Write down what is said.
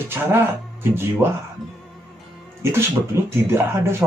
Secara kejiwaan itu sebetulnya tidak ada.